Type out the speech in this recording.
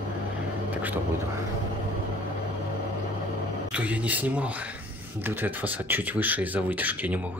Так что буду. Что я не снимал. Вот этот фасад чуть выше из-за вытяжки я не могу.